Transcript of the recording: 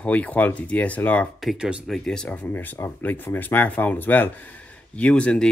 High quality DSLR pictures like this, or from your smartphone as well, using